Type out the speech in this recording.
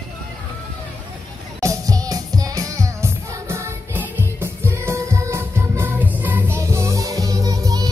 A chance now. Come on, baby, do the locomotion.